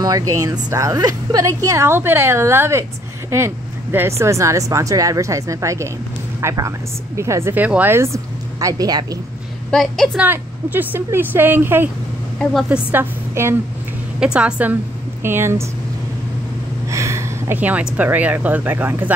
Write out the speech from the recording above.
More Gain stuff, but I can't help it. I love it. And this was not a sponsored advertisement by Gain, I promise, because if it was, I'd be happy. But it's not. I'm just simply saying, hey, I love this stuff and it's awesome, and I can't wait to put regular clothes back on because